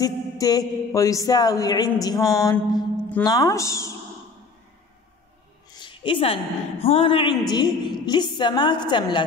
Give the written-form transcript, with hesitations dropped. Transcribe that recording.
6 ويساوي عندي هون 12. إذا هون عندي لسه ما اكتملت.